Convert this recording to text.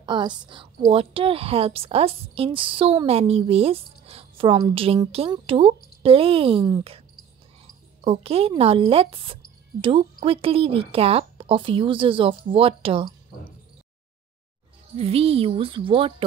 Us. Water helps us in so many ways, from drinking to playing. Okay, now let's do quickly recap of uses of water. We use water.